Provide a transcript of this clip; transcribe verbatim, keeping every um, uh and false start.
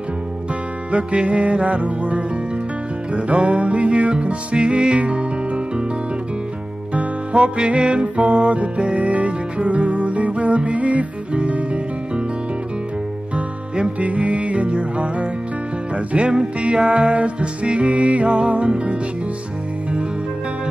Looking at a world that only you can see, hoping for the day you truly will be free. Empty in your heart, as empty as the sea on which you sail.